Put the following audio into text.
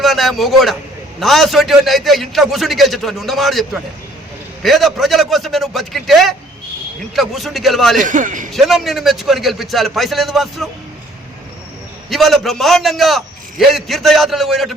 మొగోడా, నా సోటి అయితే ఇంట్లో కూర్చుండి గెలిచేటువంటి ఉన్నమాట చెప్తున్నాను. పేద ప్రజల కోసం నేను బతికింటే ఇంట్లో కూర్చుండి గెలవాలి, జనం నిన్ను మెచ్చుకొని గెలిపించాలి. పైసలు ఎందుకు పంచుతున్నావు? ఇవాళ బ్రహ్మాండంగా ఏది తీర్థయాత్రలు పోయినట్టు.